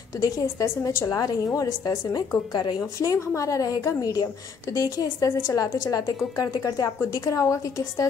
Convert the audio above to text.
तो देखिए इस तरह से मैं चला रही हूँ और इस तरह से मैं कुक कर रही हूँ। फ्लेम हमारा रहेगा मीडियम। तो देखिए इस तरह से चलाते चलाते कुक करते करते आपको दिख रहा होगा कि किस तरह